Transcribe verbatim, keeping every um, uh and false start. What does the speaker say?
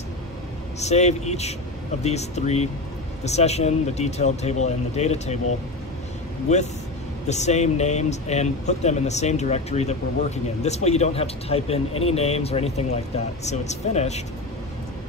Save each of these three, the session, the detailed table, and the data table, with the same names and put them in the same directory that we're working in. This way you don't have to type in any names or anything like that. So it's finished.